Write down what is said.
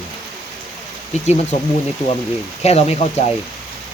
ที่จริงมันสมบูรณ์ในตัวมันเอง แค่เราไม่เข้าใจ